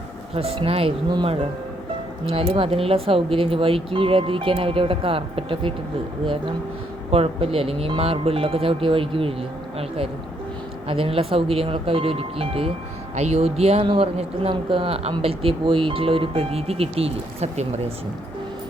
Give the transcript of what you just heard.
പ്രശ്നമായിരുന്നു മഴ. എന്നാലും അതിനുള്ള സൗകര്യം, വഴിക്ക് വീഴാതിരിക്കാൻ അവരവിടെ കാർപ്പറ്റൊക്കെ ഇട്ടിട്ടുണ്ട്. അത് കാരണം കുഴപ്പമില്ല. അല്ലെങ്കിൽ മാർബിളിലൊക്കെ ചവിട്ടിയ വഴിക്ക് വീഴില്ലേ ആൾക്കാർ. അതിനുള്ള സൗകര്യങ്ങളൊക്കെ അവരൊരുക്കിയിട്ടുണ്ട്. അയോധ്യ എന്ന് പറഞ്ഞിട്ട് നമുക്ക് അമ്പലത്തിൽ പോയിട്ടുള്ള ഒരു പ്രതീതി കിട്ടിയില്ല സത്യം പറയുക.